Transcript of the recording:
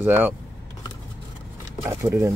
Out. I put it in.